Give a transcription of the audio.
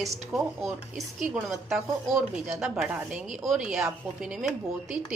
Test को और इसकी गुणवत्ता को और भी ज़्यादा बढ़ा देंगी और ये आपको पीने में बहुत ही।